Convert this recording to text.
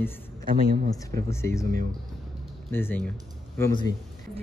Amanhã eu mostro pra vocês o meu desenho. Vamos ver.